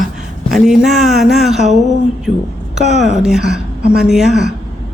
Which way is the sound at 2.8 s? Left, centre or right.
Centre.